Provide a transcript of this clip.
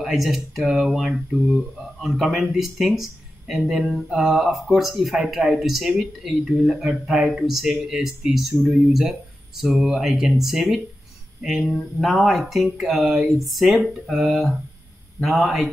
I just want to uncomment these things, and then of course if I try to save it, it will try to save as the sudo user, so I can save it. And now I think it's saved. Now I